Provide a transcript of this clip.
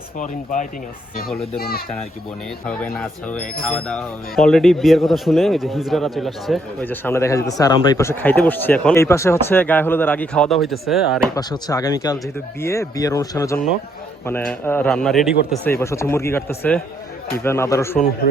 For inviting us. হলুদের অনুষ্ঠান আর কি, বোনের হবে, নাচ হবে, খাওয়া দাওয়া হবে। অলরেডি বিয়ের কথা শুনে এই যে হিজড়ারা চলে আসছে, ওই যে সামনে দেখা যেতেছে। আর আমরা এই পাশে খাইতে বসছি এখন। এই পাশে হচ্ছে গায়ে হলুদের আগে খাওয়া দাওয়া হইতেছে, আর এই পাশে হচ্ছে আগামীকাল যেহেতু বিয়ে, বিয়ের অনুষ্ঠানের জন্য মানে রান্না রেডি করতেছে। এই পাশে হচ্ছে মুরগি কাটতেছে, ইভেন আদা রসুন।